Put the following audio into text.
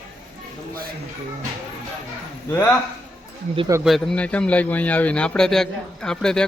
દીપકભાઈ, તમને કેમ લાગ્યું અહીંયા આવીને? આપણે ત્યાં.